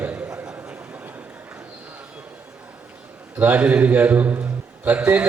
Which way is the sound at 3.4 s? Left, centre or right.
Right.